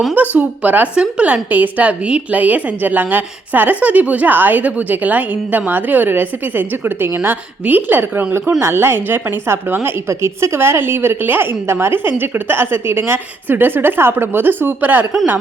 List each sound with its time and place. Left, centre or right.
0.1 s a woman's voice: right
10.1 s a woman's voice: right